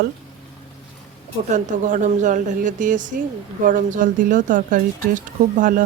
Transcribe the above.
ফুটন্ত গরম জল ঢেলে দিয়েছি। গরম জল দিলেও তরকারির টেস্ট খুব ভালো।